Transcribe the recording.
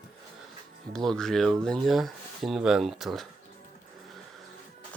Блок живлення, інвертор.